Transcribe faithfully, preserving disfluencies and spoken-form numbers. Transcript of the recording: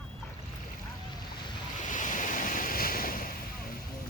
(no speech)